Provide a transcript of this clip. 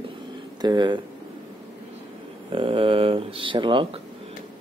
The Sherlock.